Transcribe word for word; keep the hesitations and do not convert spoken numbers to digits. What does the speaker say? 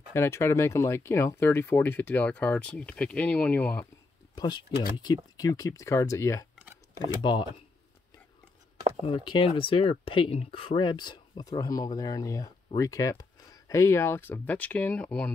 And I try to make them like, you know, thirty, forty, fifty dollar cards. You can pick any one you want. Plus, you know, you keep you keep the cards that you that you bought. Another canvas here, Peyton Krebs. We'll throw him over there in the uh, recap. Hey, Alex Ovechkin, one.